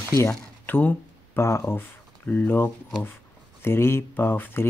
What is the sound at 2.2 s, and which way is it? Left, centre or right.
Speech, left.